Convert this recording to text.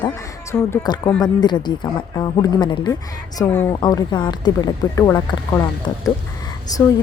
So ಅದು ಕರ್ಕೊಂಬಂದಿರೋದು ಈಗ ಹುಡುಗಿ ಮನೆಯಲ್ಲಿ. ಸೊ ಅವ್ರಿಗೆ ಆರತಿ ಬೆಳಗ್ಬಿಟ್ಟು ಒಳಗೆ ಕರ್ಕೊಳ್ಳೋ ಅಂಥದ್ದು. ಸೊ.